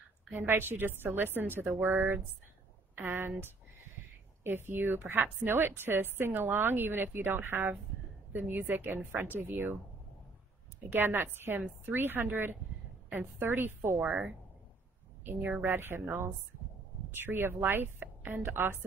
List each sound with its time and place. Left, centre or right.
0.4 s a woman's voice: right
3.0 s a woman's voice: right
10.9 s a woman's voice: right
14.0 s speech: centre
15.6 s a woman's voice: right